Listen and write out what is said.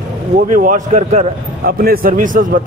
वो भी वॉश कर कर अपने सर्विसेज।